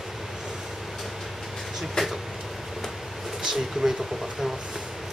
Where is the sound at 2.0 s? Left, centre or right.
Left.